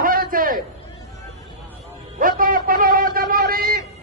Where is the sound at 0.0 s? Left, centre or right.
Right.